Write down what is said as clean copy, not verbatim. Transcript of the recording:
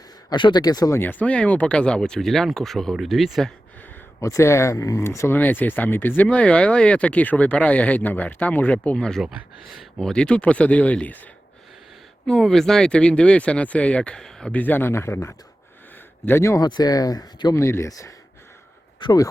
А що таке солонець? Ну, я йому показав оцю ділянку, що говорю, дивіться, оце солонець є там і під землею, але є такий, що випирає геть наверх. Там уже повна жопа. От, і тут посадили ліс. Ну, ви знаєте, він дивився на це як обізяна на гранату. Для нього це темний ліс. Що ви